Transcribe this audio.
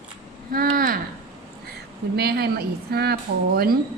5 คุณแม่ให้มาอีก 5 ผล